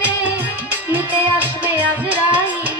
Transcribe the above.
নিতে আসবে আজরাইল।